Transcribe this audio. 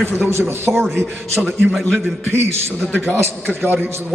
For those in authority so that you might live in peace, so that the gospel, because God is the